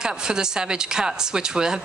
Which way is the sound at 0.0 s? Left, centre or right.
Right.